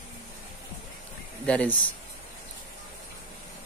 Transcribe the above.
That is.